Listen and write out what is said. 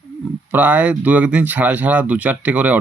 প্রায় দু একদিন ছাড়া ছাড়া দু চারটে করে।